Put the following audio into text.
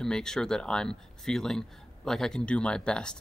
To make sure that I'm feeling like I can do my best.